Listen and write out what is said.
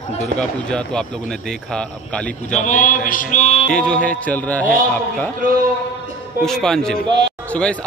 दुर्गा पूजा तो आप लोगों ने देखा, अब काली पूजा देख रहे हैं। ये जो है चल रहा है आपका पुष्पांजलि। So guys,